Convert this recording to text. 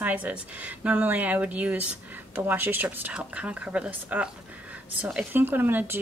Sizes. Normally I would use the washi strips to help kind of cover this up. So I think what I'm going to